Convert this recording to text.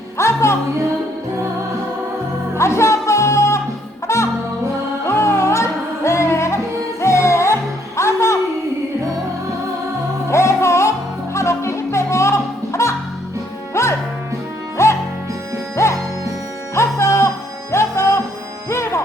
다섯. 다시 한번. 하나, 둘, 셋, 넷, 다섯. 계속 팔 어깨 힘 빼고. 하나, 둘, 셋, 넷, 다섯, 여섯, 일곱.